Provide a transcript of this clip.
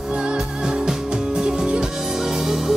Quelques soirées.